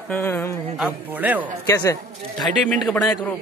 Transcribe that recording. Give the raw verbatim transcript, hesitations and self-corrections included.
आप बोले हो। कैसे? ढाई ढाई मिनट का बनाया करो।